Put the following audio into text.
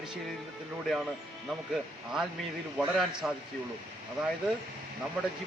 പരിശീലനത്തിലൂടെയാണ് നമുക്ക് ആത്മീയതയിൽ വളരാൻ സാധിക്കുകയുള്ളൂ. അതായത് നമ്മുടെ